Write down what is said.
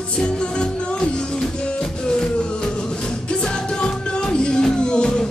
Pretend that I know you, girl, 'cause I don't know you.